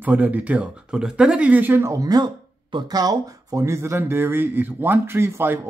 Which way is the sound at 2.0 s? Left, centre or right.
Right.